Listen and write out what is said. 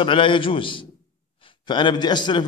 لا يجوز، فأنا بدي أستلف.